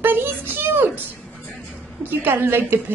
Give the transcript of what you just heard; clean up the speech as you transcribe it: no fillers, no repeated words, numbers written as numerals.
But he's cute. You gotta like the